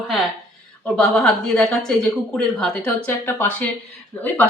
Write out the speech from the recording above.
হ্যাঁ, ওর বাবা হাত দিয়ে দেখাচ্ছে এই যে কুকুরের ভাত। এটা হচ্ছে একটা পাশে, ওই।